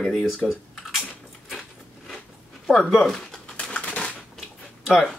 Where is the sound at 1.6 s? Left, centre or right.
Centre.